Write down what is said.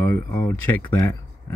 I'll check that.